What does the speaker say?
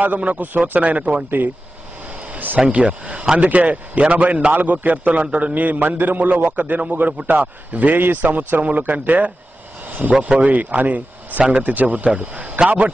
ఆశీర్వాదమునకు సూచనైనటువంటి సంఖ్య. అందుకే 84వ కీర్తనలు అంటాడు, నీ మందిరములో ఒక్క దినము గడుపుట 1000 సంవత్సరముల కంటే గొప్పవి అని సంగతి చెబుతాడు. కాబట్టి.